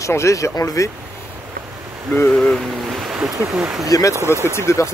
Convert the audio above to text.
Changé, j'ai enlevé le truc où vous pouviez mettre votre type de personnalité.